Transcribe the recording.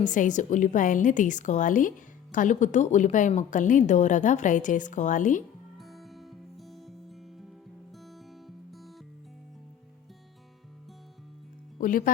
Size ఉల్లిపాయల్ని తీసుకోవాలి. కలుపుతూ ఉల్లిపాయ ముక్కల్ని దోరగా ఫ్రై చేసుకోవాలి. ఉల్లిపాయ.